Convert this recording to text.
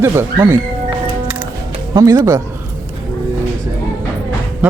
இதை பார் mummy, mummy இதை பார்.